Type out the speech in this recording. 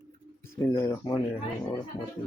বিসমিল্লাহির রহমানির রহিম। ওয়া রাহমাতুল্লাহ।